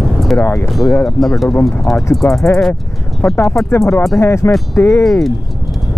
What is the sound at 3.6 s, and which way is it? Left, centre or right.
Speech, left.